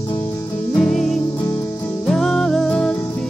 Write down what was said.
Me and all of the